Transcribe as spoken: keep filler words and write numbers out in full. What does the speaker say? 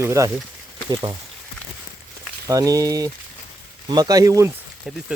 वगैरे आहे, हे पहा. आणि मका ही उंच हे दिसतं.